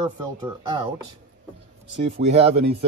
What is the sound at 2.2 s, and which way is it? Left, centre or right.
Speech, centre.